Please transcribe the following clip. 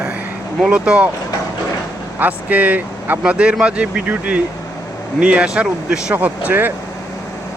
মূলত আজকে আপনাদের মাঝে ভিডিওটি নিয়ে আসার উদ্দেশ্য হচ্ছে,